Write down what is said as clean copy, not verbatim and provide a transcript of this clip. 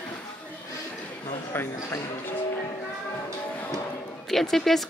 No, fajne, fajne. Więcej piesków.